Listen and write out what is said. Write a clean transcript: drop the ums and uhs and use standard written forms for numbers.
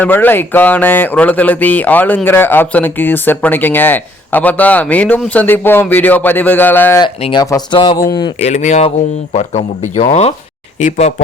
Bell ஐக்கான உருளத்தெழுத்தி ஆளுங்கிற ஆப்ஷனுக்கு செட் பண்ணிக்கோங்க. அப்போ தான் மீண்டும் சந்திப்போம் வீடியோ பதிவுகளை நீங்கள் ஃபஸ்ட்டாகவும் எளிமையாகவும் பார்க்க முடியும். இப்போ.